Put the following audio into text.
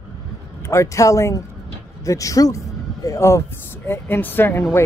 are telling the truth of in certain ways.